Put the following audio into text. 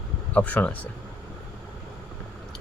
Option আছে।